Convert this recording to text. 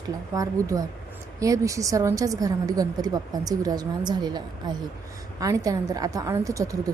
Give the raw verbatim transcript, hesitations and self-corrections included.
वार बुधवार. या दिवशी सर्वांच्याच घरामध्ये गणपती बाप्पांचे विराजमान झालेलं आहे. आणि त्यानंतर आता अनंत चतुर्दशी.